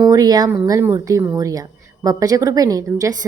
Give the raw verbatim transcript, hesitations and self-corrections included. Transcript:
मोरया, मंगलमूर्ती मोरया. बाप्पाच्या कृपेने तुमच्या.